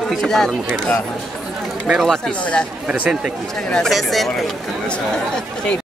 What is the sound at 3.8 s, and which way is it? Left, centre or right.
Speech, centre.